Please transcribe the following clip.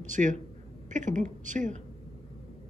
See ya. Peekaboo. See ya.